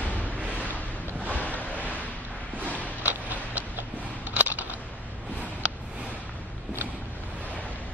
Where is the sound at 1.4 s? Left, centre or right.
Left.